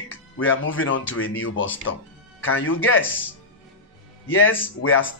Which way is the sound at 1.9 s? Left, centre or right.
Left.